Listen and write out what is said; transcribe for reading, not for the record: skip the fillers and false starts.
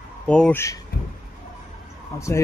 Porsche.